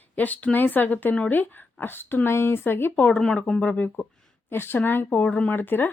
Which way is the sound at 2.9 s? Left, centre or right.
Left.